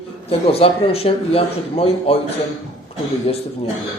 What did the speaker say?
tego zaprę się i ja przed moim Ojcem, który jest w niebie.